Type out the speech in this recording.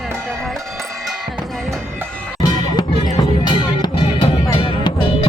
হয়। আর যাই হোক, বাজারও।